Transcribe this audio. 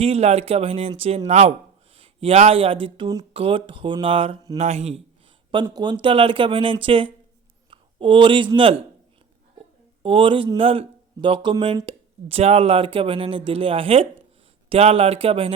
लाडक्या बहिणींचे नाव या यादीतून कट होणार नाही. पण कोणत्या लाडक्या बहिणींचे? ओरिजिनल डॉक्युमेंट ज्या लाडक्या बहिणीने दिले आहेत त्या लाडक्या बहिणी.